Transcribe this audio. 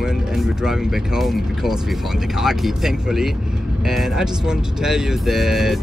And we're driving back home because we found the car key, thankfully. And I just wanted to tell you that